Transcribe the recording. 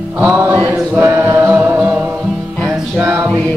All is well and shall be.